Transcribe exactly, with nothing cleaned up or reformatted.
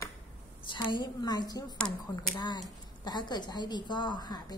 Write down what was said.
ใช้ไม้จิ้มฟันคนก็ได้ แต่ถ้าเกิดจะให้ดีก็หาเป็น